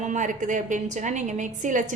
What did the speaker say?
இருக்குது அப்படின்னு சொன்னால் நீங்கள் மிக்சியில்.